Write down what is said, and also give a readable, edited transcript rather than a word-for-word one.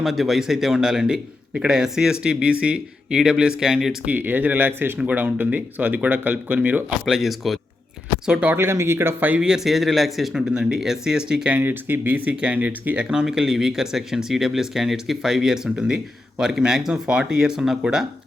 మధ్య వయసు అయితే ఉండాలండి. ఇక్కడ SC, ST, BC, EWS క్యాండిడేట్స్కి ఏజ్ రిలాక్సేషన్ కూడా ఉంటుంది. సో అది కూడా కలుపుకొని మీరు అప్లై చేసుకోవచ్చు. సో టోటల్గా మీకు ఇక్కడ 5 years age relaxation ఉంటుందండి. ఎస్సీ, ఎస్టీ క్యాండిడేట్స్కి, బీసీ క్యాండిడేట్స్కి, economically weaker sections, EWS క్యాండిడేట్స్కి 5 ఇయర్స్ ఉంటుంది. వారికి మ్యాక్సిమం 40 ఇయర్స్ ఉన్నా కూడా.